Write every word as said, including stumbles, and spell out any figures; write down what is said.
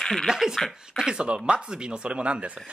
何それ、何その末尾のそれもなんだよそれ。